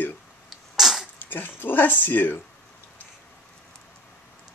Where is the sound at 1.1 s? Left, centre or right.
Left.